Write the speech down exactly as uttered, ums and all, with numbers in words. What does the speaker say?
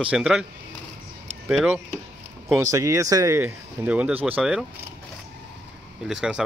Central. Pero conseguí ese de un deshuesadero. El descansa.